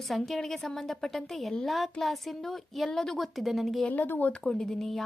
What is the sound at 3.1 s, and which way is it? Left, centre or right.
Speech, centre.